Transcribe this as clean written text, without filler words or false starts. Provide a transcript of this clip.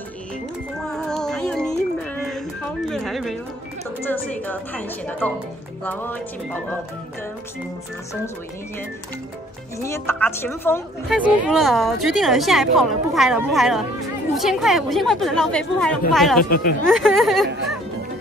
还有你们，好美，还没了。这是一个探险的洞，然后进宝宝跟瓶子松鼠已经先打前锋，太舒服了，决定了，现在泡了，不拍了，不拍了，5000块，5000块不能浪费，不拍了，不拍了。